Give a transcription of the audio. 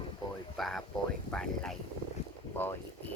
ปอยปลา ปอยปลาไหล ปอยเอี